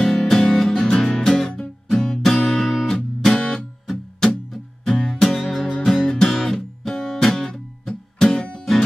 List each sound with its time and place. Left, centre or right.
0.0 s music: centre
2.9 s music: centre
6.3 s music: centre
7.2 s guitar: centre
8.2 s music: centre